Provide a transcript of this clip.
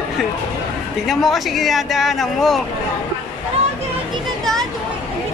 Tignan mo kasi dinadaanan mo. Pero hindi daan.